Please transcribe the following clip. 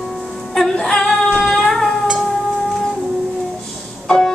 And I wish.